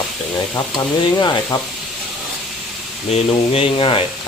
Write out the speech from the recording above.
เป็นไงครับทำง่ายๆครับ เมนูง่ายๆ